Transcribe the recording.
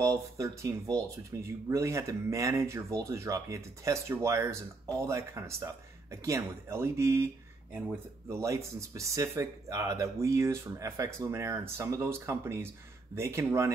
12, 13 volts, which means you really had to manage your voltage drop. You had to test your wires and all that kind of stuff. Again, with LED and with the lights in specific that we use from FX Luminaire and some of those companies, they can run